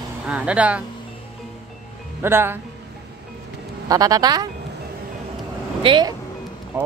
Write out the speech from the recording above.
Nah, dadah. Dadah. Tata tata. Oke.